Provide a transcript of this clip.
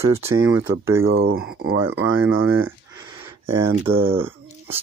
15 with a big old white line on it, and the